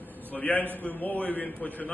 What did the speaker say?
Слов'янською мовою він починав.